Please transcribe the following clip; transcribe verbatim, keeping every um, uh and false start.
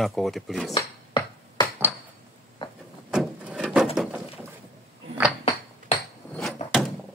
Knock out the place.